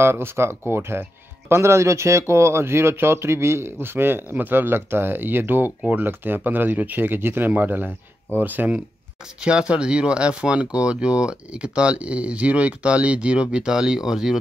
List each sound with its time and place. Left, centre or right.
0.0 s speech: right
9.4 s speech: centre